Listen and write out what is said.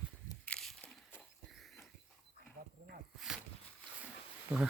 2,13.